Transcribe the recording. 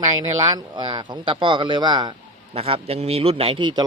ในร้านของตาป้อกันเลยว่านะครับ ยังมีรุ่นไหนที่จะ